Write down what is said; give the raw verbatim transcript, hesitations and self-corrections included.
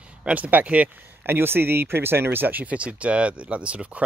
Round to the back here, and you'll see the previous owner has actually fitted uh, like the sort of